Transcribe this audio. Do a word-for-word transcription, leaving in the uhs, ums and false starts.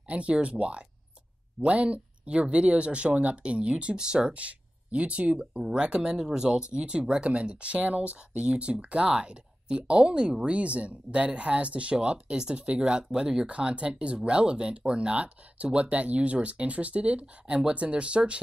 And here's why. When your videos are showing up in YouTube search, YouTube recommended results, YouTube recommended channels, the YouTube guide, the only reason that it has to show up is to figure out whether your content is relevant or not to what that user is interested in and what's in their search